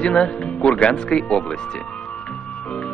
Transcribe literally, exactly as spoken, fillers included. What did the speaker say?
Курганской области.